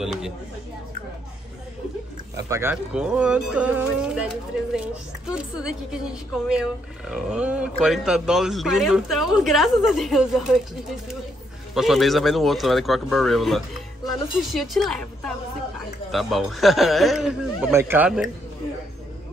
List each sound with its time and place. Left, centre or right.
0.0 s speech: centre
2.3 s speech: centre
11.7 s speech: centre